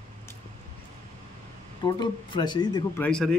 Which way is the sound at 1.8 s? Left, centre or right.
Centre.